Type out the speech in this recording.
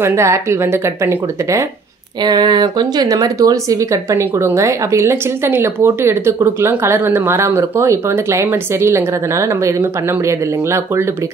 வந்து ஆப்பிள் வந்து கட் பண்ணி கொடுத்துட்டேன். கொஞ்சம் இந்த மாதிரி தோல் சீவி கட் பண்ணி கொடுங்க. அப்படி இல்லைன்னா சில் தண்ணியில் போட்டு எடுத்து கொடுக்கலாம், கலர் வந்து மாறாமல் இருக்கும். இப்போ வந்து கிளைமேட் சரியில்லைங்கிறதுனால நம்ம எதுவுமே பண்ண முடியாது இல்லைங்களா, கோல்டு பிடிக்க.